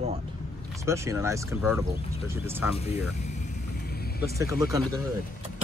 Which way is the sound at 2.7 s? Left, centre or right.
Left.